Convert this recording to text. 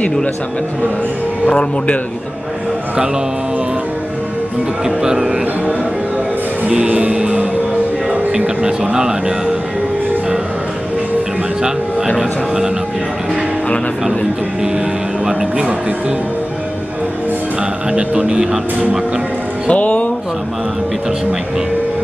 Idola sampean sebenarnya, role model gitu? Kalau untuk kiper di tingkat nasional ada Hermansyah, ada Alan Hafiluddin. Kalau untuk di luar negeri waktu itu ada Tony Hart Schumacher sama Peter Schmeichel.